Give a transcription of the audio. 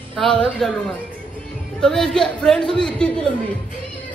हाँ मैं डालूंगा। तो मैं इसके फ्रेंड्स भी इतनी इतनी लंबी है।